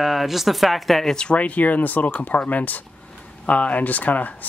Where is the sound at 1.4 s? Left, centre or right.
Left.